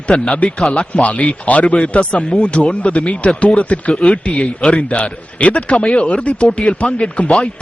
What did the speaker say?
நதிகா Lakmali 60.39 metre தூரத்திற்கு ஈட்டியை எறிந்தார். இதற்கமைய இறுதிப் போட்டியில் பங்கேற்கும் வாய்ப்பு